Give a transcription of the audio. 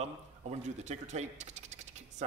I want to do the ticker tape.